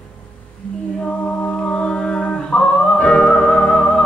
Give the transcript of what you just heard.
Your heart.